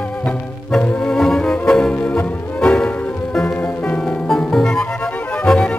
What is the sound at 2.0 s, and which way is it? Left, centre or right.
Music, left.